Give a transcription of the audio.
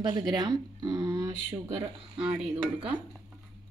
50 gram sugar add ചെയ്ത് കൊടുക്കാം.